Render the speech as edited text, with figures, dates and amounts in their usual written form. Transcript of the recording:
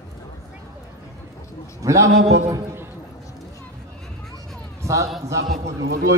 Vľavo bok sa za pochodu odloží.